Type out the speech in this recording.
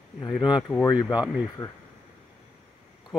You don't have to worry about me for